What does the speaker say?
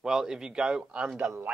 Well, if you go under